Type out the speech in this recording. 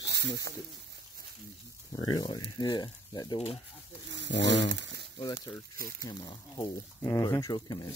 Smushed it. Really? Yeah, that door. Wow. Well, that's our trail camera hole. Where our trail camera is.